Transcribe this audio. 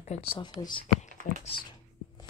Good stuff is getting fixed.